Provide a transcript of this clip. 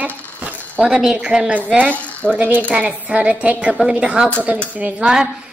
O da bir kırmızı. Burada bir tane sarı tek kapılı bir de halk otobüsümüz var.